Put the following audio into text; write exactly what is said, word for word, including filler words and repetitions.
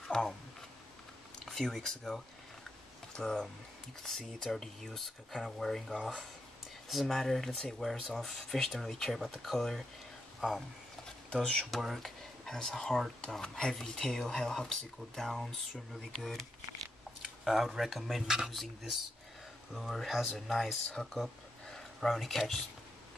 Um, a few weeks ago. The, um, you can see it's already used, kind of wearing off. Doesn't matter, let's say it wears off. Fish don't really care about the color. Um, does work. Has a hard, um, heavy tail, helps it go down, swim really good. I would recommend using this lure. Has a nice hookup right when it catches.